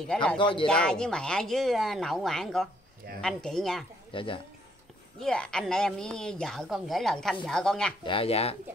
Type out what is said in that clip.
Không có gì đâu. Cha với mẹ với nội ngoại con. Anh chị nha. Dạ dạ. Với anh em với vợ con gửi lời thăm vợ con nha. Dạ dạ.